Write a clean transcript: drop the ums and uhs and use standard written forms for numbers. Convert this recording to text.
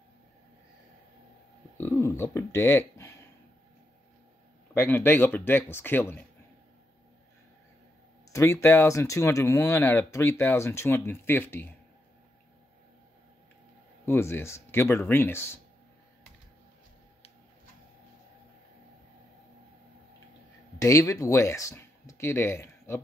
Ooh, Upper Deck. Back in the day, Upper Deck was killing it. 3,201 out of 3,250. Who is this? Gilbert Arenas. David West. Look at that. Upper